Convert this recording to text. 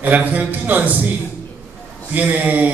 El argentino en sí tiene.